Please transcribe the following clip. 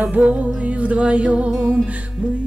Тобой вдвоем мы.